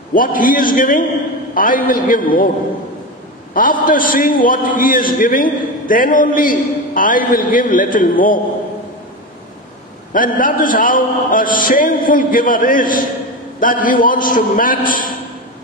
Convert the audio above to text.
What he is giving, I will give more. After seeing what he is giving, then only I will give little more. And that is how a shameful giver is, that he wants to match.